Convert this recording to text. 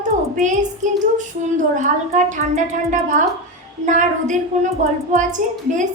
তো বেশ কিন্তু সুন্দর, হালকা ঠান্ডা ঠান্ডা ভাব, না রোদের কোনো গল্প আছে, বেশ।